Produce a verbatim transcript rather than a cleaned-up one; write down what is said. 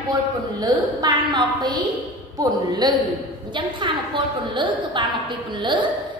ពលពន្លឺបានមកពីពន្លឺ។ អញ្ចឹងថាមពលពន្លឺគឺបានមកពីពន្លឺ។